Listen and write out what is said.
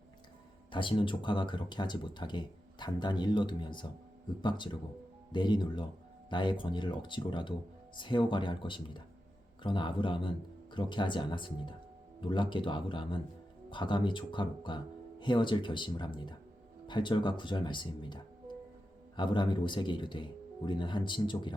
다시는 조카가 그렇게 하지 못하게 단단히 일러두면서 윽박지르고 내리눌러 나의 권위를 억지로라도 세워가려 할 것입니다. 그러나 아브라함은 그렇게 하지 않았습니다. 놀랍게도 아브라함은 과감히 조카 롯과 헤어질 결심을 합니다. 8절과 9절 말씀입니다. 아브라함이 롯에게 이르되 우리는 한 친족이라.